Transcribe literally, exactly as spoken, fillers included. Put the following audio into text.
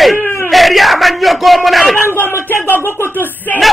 Eri amannyo g'omulabe. Kubanga omutego gukutuse.